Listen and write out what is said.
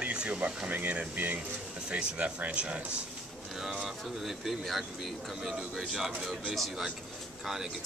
Do you feel about coming in and being the face of that franchise? You know, I feel like they pick me. I can come in and do a great job. You know, basically like kind of.